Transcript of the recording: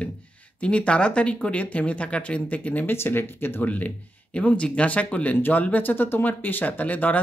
তিনি তাড়াতাড়ি করে থেমে থাকা ট্রেন থেকে নেমে ছেলেটিকে ধরলেন এবং জিজ্ঞাসা করলেন, জল বেচা তো তোমার পেশা, তাহলে দরা।